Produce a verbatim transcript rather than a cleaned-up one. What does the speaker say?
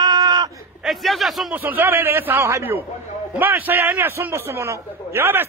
Eti yɛ so ɛsom bosom so ɔbɛyɛ dɛ yɛ saa wɔ ha bio. Mo anhwɛ yɛ ɛne ɛsom bosom no yɛ bɛ.